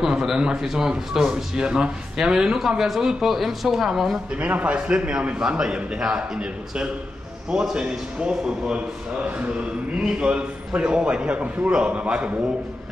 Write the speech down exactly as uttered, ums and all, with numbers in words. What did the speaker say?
Hun er fra Danmark, fordi så må man kan forstå, hvad vi siger. Nå. Jamen, nu kommer vi altså ud på M to her, mamma. Det minder faktisk lidt mere om et vandrehjem, det her, end et hotel. Bordtennis, bordfodbold, der er også noget minigolf. Prøv lige at overveje de her computere, man bare kan bruge.